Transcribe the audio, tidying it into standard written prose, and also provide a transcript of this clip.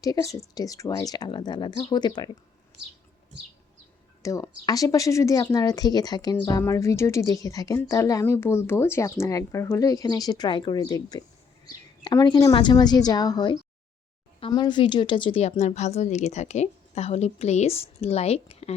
ঠিক আছে? Taste wise আলাদা আলাদা হতে পারে। তো আশেপাশে যদি আপনারা থেকে থাকেন বা আমার ভিডিওটি দেখে থাকেন, তাহলে আমি বলবো যে আপনারা একবার হলেও এখানে এসে ট্রাই করে দেখবেন। আমার এখানে মাঝে মাঝে যাওয়া হয়। আমার ভিডিওটা যদি আপনার ভালো লেগে থাকে তাহলে প্লিজ লাইক।